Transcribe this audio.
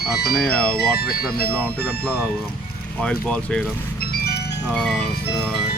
అట్లనే వాటర్ ఎక్కడ నిల్వ ఉంటే దాంట్లో ఆయిల్ బాల్స్ వేయడం.